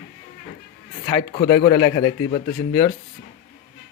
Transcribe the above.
Side খোদাই করে লেখা দেখতেই পাচ্ছেন ভিউয়ার্স।